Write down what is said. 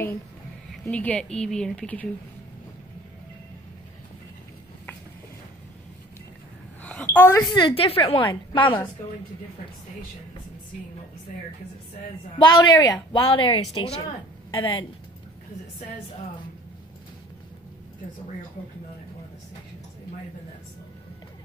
And you get Eevee and Pikachu. Oh, this is a different one, Mama. I was just going to different stations and seeing what was there because it says Wild Area station. Hold on. And then because it says there's a rare Pokemon at one of the stations. It might have been that slow.